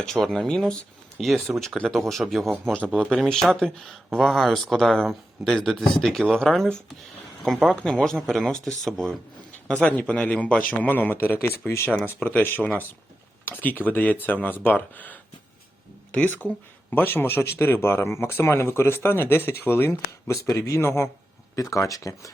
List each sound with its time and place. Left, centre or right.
0.0 s speech: centre
2.7 s speech: centre
9.8 s speech: centre; by 11.9 s left
11.9 s speech: left